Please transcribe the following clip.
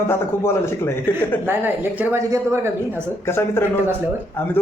आता खूप बोलायला शिकलाय. नाही नाही, लेक्चर बाजी देतो बरं का मी असं. कसा मित्रांनो, एकटंच असल्यावर. आम्ही.